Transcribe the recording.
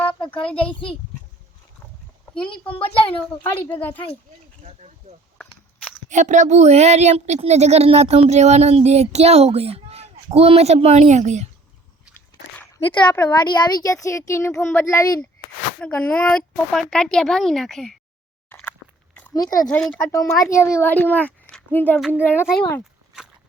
આપણે ઘરે જઈશી, યુનિફોર્મ બદલાવીને વાડી ભેગા થાય. હે પ્રભુ, હે હરિયમ કૃષ્ણ જગન્નાથમ પ્રેમાનંદ, ये क्या हो गया? કુએ में से પાણી આ ગયા. મિત્રો, આપણે વાડી આવી ગયા છીએ કે યુનિફોર્મ બદલાવીને, નકર નો આવે તો પપ્પા ટાટિયા ભાંગી નાખે. મિત્ર, જરી કાંટો મારી આવી વાડીમાં, નિંદ્રા બિંદ્રા ન થાય.